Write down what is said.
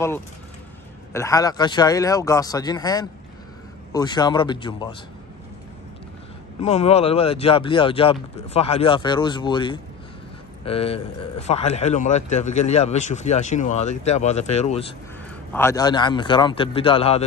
الحلقة شايلها وقاصه جنحين وشامره بالجمباز. المهم والله الولد جاب لي وجاب فحل وياه فيروز بوري، فحل حلو مرتب. قال لي يابا بشوف لي شنو هذا، قلت له هذا فيروز. عاد أنا عمي كرامته بدال هذا.